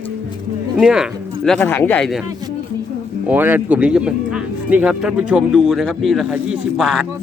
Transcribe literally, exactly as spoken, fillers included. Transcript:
เนี่ย แล้วกระถางใหญ่เนี่ย อ๋อแต่กลุ่มนี้จะเป็น นี่ครับท่านผู้ชมดูนะครับ นี่ราคา ยี่สิบ บาท